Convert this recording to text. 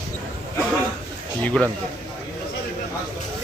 ఇవి కూడా అంతే.